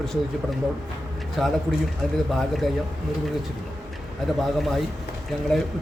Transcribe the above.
പരിശോധിക്കപ്പെടുമ്പോൾ ചാലക്കുടിയും അതിന്റെ ഭാഗധേയം നിർവഹിച്ചിരുന്നു. അതിന്റെ ഭാഗമായി ഞങ്ങളെ.